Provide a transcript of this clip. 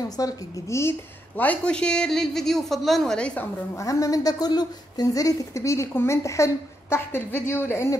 يوصلك الجديد. like و share للفيديو فضلا وليس امرا، واهم من ده كله تنزلي تكتبي لي comment حلو تحت الفيديو، لأن.